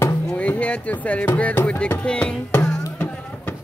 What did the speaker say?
We're here to celebrate with the king.